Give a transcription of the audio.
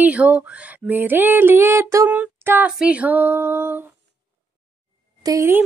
हो, मेरे लिए तुम काफी हो। तेरी।